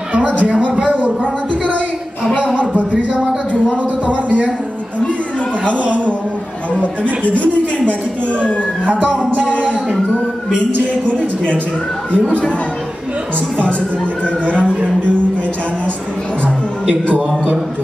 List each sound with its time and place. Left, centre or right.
0.1 s speech: right
2.3 s speech: left
2.7 s a sound: right
7.0 s music: right
9.4 s speech: left
10.7 s music: right
14.6 s music: right